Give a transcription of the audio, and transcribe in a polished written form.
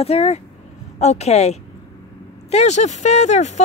Okay, there's a feather.